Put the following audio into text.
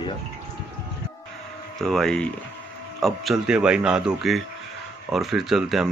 तो भाई अब चलते हैं भाई नहा धो के, और फिर चलते हैं हम।